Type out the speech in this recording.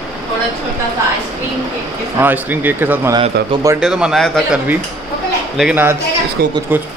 थोड़ा छोटा सा ice cream cake के साथ। हाँ, ice cream cake के साथ मनाया था। तो बर्थडे तो मनाया था कल भी, लेकिन आज इसको कुछ कुछ।